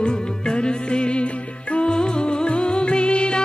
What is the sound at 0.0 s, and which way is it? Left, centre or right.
Music, left.